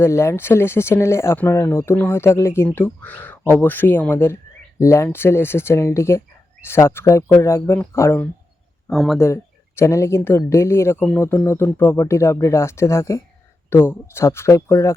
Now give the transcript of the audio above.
Land sell SS চ্যানেলে আপনারা নতুন হয়ে থাকলে কিন্তু অবশ্যই আমাদের land sell SS চ্যানেলটিকে সাবস্ক্রাইব করে রাখবেন, কারণ আমাদের চ্যানেলে কিন্তু ডেলি এরকম নতুন নতুন প্রপার্টির আপডেট আসতে থাকে। তো সাবস্ক্রাইব করে রাখ।